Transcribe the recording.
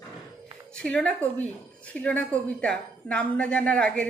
ছিল না কবি, ছিল না কবিতা, নাম না জানার আগের।